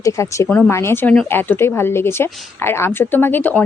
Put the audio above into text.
খাচ্ছে, কোনো মানে আছে? মানে এতটাই ভালো লেগেছে। আর আমসত্ত্ব মাখিয়ে তো।